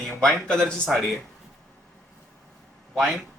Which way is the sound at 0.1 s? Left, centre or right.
Centre.